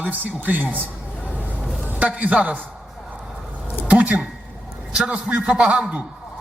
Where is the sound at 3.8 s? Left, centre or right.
Right.